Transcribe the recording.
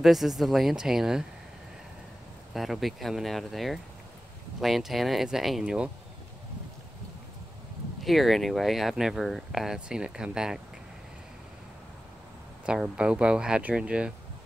This is the lantana. That'll be coming out of there. Lantana is an annual. Here anyway, I've never seen it come back. It's our Bobo hydrangea.